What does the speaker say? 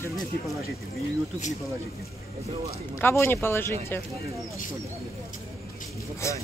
Интернет не положите, в YouTube не положите. Кого не положите?